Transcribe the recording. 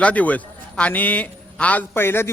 दिवस आणि आज पहिल्या.